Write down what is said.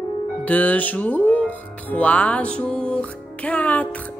2 jours, 3 jours, 4.